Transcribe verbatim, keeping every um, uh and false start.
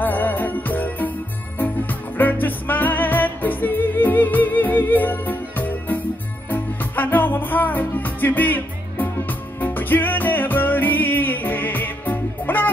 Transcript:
I've learned to smile and proceed. I know I'm hard to be, but you never leave. Oh, no, no.